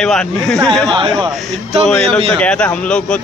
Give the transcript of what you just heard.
तो ये लोग तो गया था, हम लोग को।